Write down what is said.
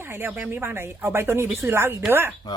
ให้แล้วแม่มีวางไหนเอาใบตัวนี้ไปซื้อแล้วอีกเด้อ